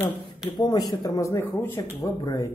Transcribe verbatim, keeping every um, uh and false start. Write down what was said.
При помощи тормозных ручек V-Brake.